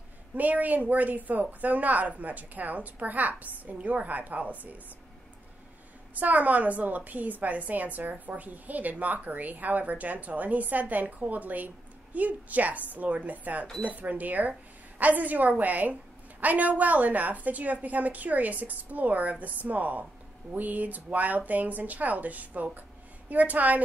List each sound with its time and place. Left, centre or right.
0.4 s a woman's voice: right
6.1 s a woman's voice: right